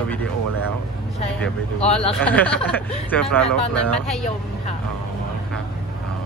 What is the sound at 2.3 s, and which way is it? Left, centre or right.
Speech, centre.